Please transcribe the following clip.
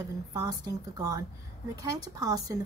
Fasting for God. And it came to pass in the